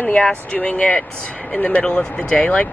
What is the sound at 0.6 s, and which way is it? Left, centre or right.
Speech, left.